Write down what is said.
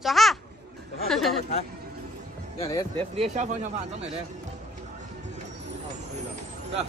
坐哈。坐哈，坐哈，开。你看，这是你的小方向盘，长来的。好，可以了。走。